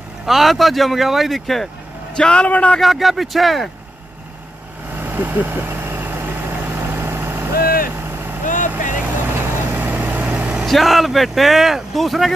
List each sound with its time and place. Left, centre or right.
0.3 s speech: centre
2.1 s a man's voice: centre
2.8 s speech: centre
4.9 s vehicle: right; by 10.7 s centre
10.7 s speech: centre